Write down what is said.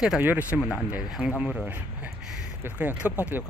에다 열어 심어 놨네, 향나무를. 그래서 그냥 텃밭에도.